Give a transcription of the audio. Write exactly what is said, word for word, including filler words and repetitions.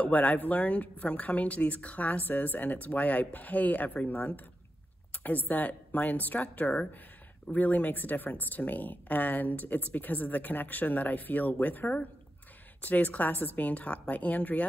What I've learned from coming to these classes, and it's why I pay every month, is that my instructor really makes a difference to me, and it's because of the connection that I feel with her. Today's class is being taught by Andrea.